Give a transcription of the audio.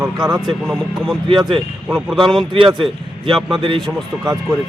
সরকার আছে, কোনো মুখ্যমন্ত্রী আছে, কোনো প্রধানমন্ত্রী আছে যে আপনাদের এই সমস্ত কাজ করেছে?